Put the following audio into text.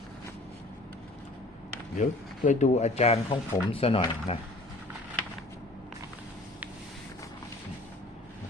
เดี๋ยวไปดูอาจารย์ของผมซะหน่อยนะ